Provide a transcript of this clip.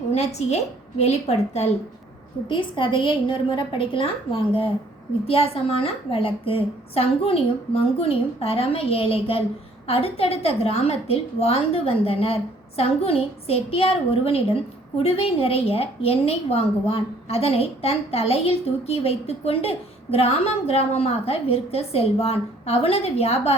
உணர்ச்சியை வெளிப்படுத்தல். குட்டீஸ், கதையை இன்னொரு முறை படிக்கலாம் வாங்க. வித்தியாசமான வழக்கு. சங்குனியும் மங்குனியும் பரம ஏழைகள். அடுத்தடுத்த கிராமத்தில் வாழ்ந்து வந்தனர். சங்குனி செட்டியார் ஒருவனிடம் குடுவை நிறைய எண்ணெய் வாங்குவான். அதனை தன் தலையில் தூக்கி வைத்துக்கொண்டு கிராமம் கிராமமாக விற்க செல்வான். அவனது வியாபாரம்.